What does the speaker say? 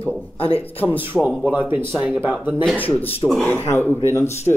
And it comes from what I've been saying about the nature of the story and how it would have been understood.